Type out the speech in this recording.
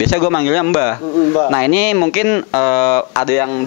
Biasa gue manggilnya Mbah. Mbah. Nah ini mungkin ada yang